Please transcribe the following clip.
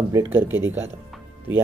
Complete करके दिखाता हूँ। तो।